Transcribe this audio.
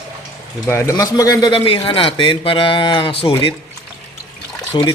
Diba? Mas maganda damihan natin para sulit. Sulit.